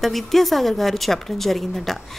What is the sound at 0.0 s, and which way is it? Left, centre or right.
A woman's voice, centre.